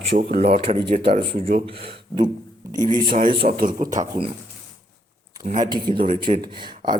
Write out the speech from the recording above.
Lottery জেতার সুযোগ, দুটি বিষয়ে সতর্ক থাকুন। হ্যাঁ, ঠিকই ধরেছেন। আজ।